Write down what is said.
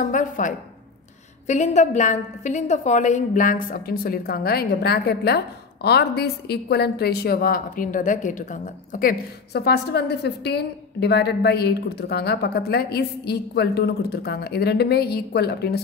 Number 5, fill in the following blanks அப்படின்னு சொல்லியிருக்காங்க. இங்கே ப்ராக்கெட்டில் are these equivalent ரேஷியோவா அப்படின்றத கேட்டிருக்காங்க. Okay, so first வந்து 15 டிவைடட் பை 8 கொடுத்துருக்காங்க. பக்கத்தில் is equal டுன்னு கொடுத்துருக்காங்க. இது ரெண்டுமே ஈக்குவல் அப்படின்னு.